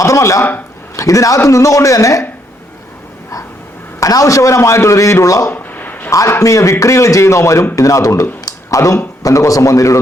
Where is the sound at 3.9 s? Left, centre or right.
Left.